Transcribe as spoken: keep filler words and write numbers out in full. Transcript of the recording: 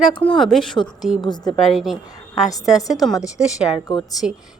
এরকম হবে সত্যিই বুঝতে পারিনি। আস্তে আস্তে তোমাদের সাথে শেয়ার করছি।